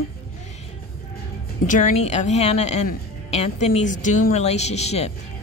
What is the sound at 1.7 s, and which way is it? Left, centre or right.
A woman's voice, left.